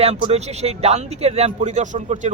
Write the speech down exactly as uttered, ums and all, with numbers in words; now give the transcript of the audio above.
Ramp রয়েছে, সেই ডান দিকের র্যাম্প পরিদর্শন করছেন।